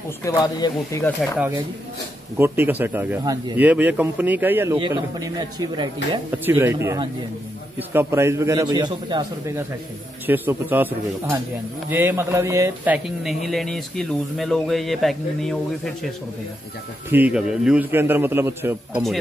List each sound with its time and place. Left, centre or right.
0.3 s speech: centre
2.3 s a man's voice: centre
17.1 s a man's voice: centre